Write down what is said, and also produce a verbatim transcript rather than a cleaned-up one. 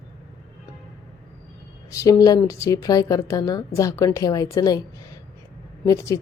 शिमला मिरची फ्राय करताना झाकण ठेवायचं नाही. मिरची.